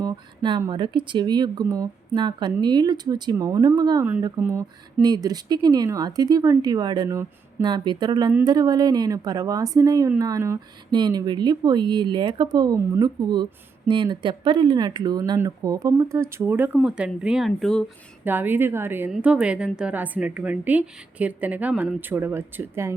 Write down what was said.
నా మొరకి చెవియొగ్గుము, నా కన్నీళ్లు చూచి మౌనముగా ఉండకుము. నీ దృష్టికి నేను అతిథి వంటి వాడను, నా పితరులందరి వలె నేను పరవాసినై ఉన్నాను. నేను వెళ్ళిపోయి లేకపోవు మునుపు నేను తెప్పరిల్లినట్లు నన్ను కోపముతో చూడకము తండ్రి అంటూ దావీదు గారు ఎంతో వేదంతో రాసినటువంటి కీర్తనగా మనం చూడవచ్చు. Thank.